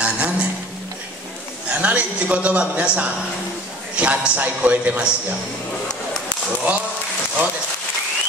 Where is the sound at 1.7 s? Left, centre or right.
Right.